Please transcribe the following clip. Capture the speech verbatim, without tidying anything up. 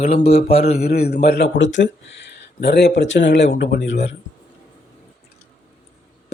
எலும்பு பரு கிரு இது மாதிரிலாம் கொடுத்து நிறைய பிரச்சனைகளை உண்டு பண்ணிடுவார்.